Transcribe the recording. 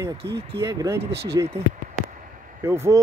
Aqui, que é grande desse jeito, hein? Eu vou.